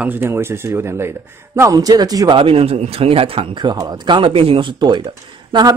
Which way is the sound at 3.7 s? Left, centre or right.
Right.